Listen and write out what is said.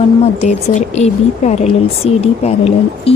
मध्ये जर AB parallel CD parallel E.